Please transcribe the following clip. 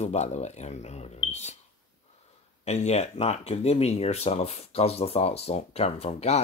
By the way, I know it is. And yet not condemning yourself because the thoughts don't come from God.